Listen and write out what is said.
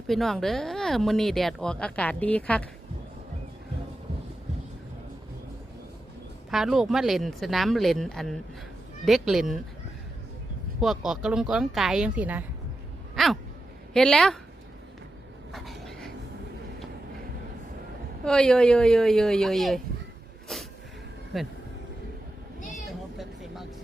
พี่น้องเด้อมื้อนี้แดดออกอากาศดีคัก พาลูกมาเล่นสนามเล่นอันเด็กเล่น พวกออกกำลังกายยังสินะ อ้าว เห็นแล้ว เอ้ยเอ้ยเอ้ยเอ้ยเอ้ยเอ้ยเอ้ยเพิ่น Måste ha Pepsi Max.